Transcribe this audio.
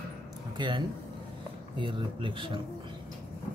Okay, and here reflection.